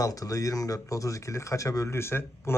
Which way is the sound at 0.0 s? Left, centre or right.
Left.